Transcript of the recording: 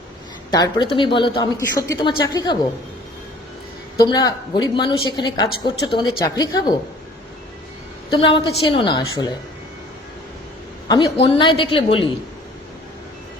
তারপরে তুমি বলো তো, আমি কি সত্যি তোমার চাকরি খাবো? তোমরা গরিব মানুষ এখানে কাজ করছো, তোমাদের চাকরি খাবো? তোমরা আমাকে চেনো না আসলে। আমি অন্যায় দেখলে বলি।